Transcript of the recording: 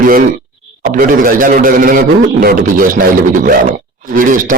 Video upload ചെയ്ത് കഴിഞ്ഞാൽ ഉടനെ തന്നെ നിങ്ങൾക്ക് നോട്ടിഫിക്കേഷനായി ലഭിക്കുന്നതാണ്. ഈ വീഡിയോ ഇഷ്ടം.